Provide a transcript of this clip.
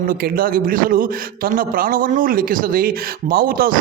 ಕೆಡ್ಡಾಗಿ ಬಿಡಿಸಲು ತನ್ನ ಪ್ರಾಣವನ್ನೂ ಲೆಕ್ಕಿಸದೆ ಮಾವುತ.